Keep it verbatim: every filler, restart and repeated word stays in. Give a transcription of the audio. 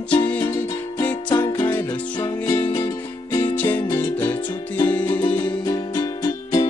睛，你张开了双翼，遇见你的注定。